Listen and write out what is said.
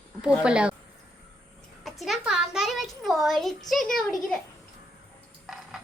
പൂപ്പലാവും. അച്ഛനെ പാന്താരി വെച്ച് പൊളിച്ചിങ്ങനെ പിടിക്കുന്നത്.